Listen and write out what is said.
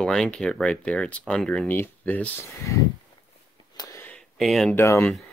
Blanket right there. It's underneath this. And